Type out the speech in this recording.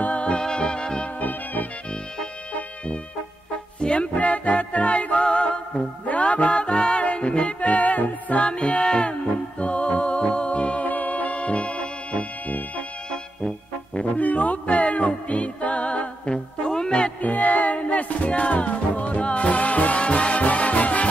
Siempre te traigo grabada en mi pensamiento. Lupe, Lupita, tú me tienes que adorar.